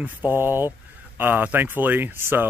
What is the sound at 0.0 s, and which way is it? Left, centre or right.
Speech, right.